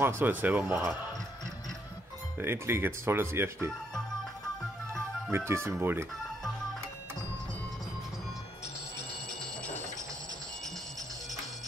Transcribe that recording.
Soll ich selber machen. Ja, endlich, jetzt soll das Erste. Mit den Symbole.